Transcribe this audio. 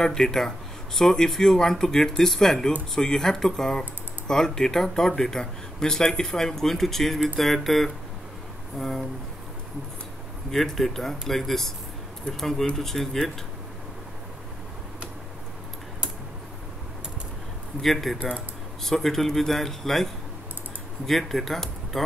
Data. So if you want to get this value, so you have to call data dot data. Means like if I'm going to change with that get data like this, if I'm going to change get data, so it will be that like get data.